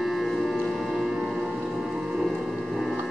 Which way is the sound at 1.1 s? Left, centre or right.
Centre.